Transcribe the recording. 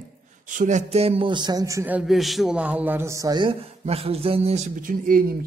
Surətdə M sənin üçün əlverişli olan halların sayı, məxrəcdə N isə bütün eyni.